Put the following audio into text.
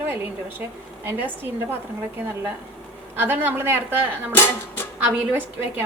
വിലയുണ്ട്. പക്ഷേ അതിന്റെ സ്റ്റീലിന്റെ പാത്രങ്ങളൊക്കെ നല്ല, അതാണ് നമ്മൾ നേരത്തെ നമ്മുടെ അവിയൽ വെക്കാൻ.